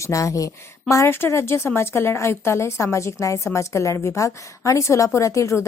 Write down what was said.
आहे. महाराष्ट्र राज्य समाज कल्याण आयुक्तालय, सामाजिक न्याय समाज कल्याण विभाग आणि सोलापुरातील.